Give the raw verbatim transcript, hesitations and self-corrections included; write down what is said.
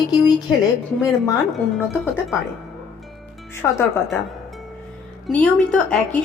Kiwi খেলে ঘুমের মান উন্নত হতে পারে। সতর্কতা: নিয়মিত একই।